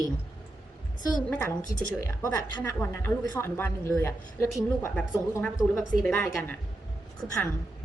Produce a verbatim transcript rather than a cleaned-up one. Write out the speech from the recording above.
ง ซึ่งแม่จ๋าลองคิดเฉยๆอะว่าแบบถ้าณวันนั้นเอาลูกไปเข้าอนุบาลหนึ่งเลยอะแล้วทิ้งลูกอะแบบส่งลูกตรงหน้าประตูแล้วแบบ say bye bye กันอะ คือพัง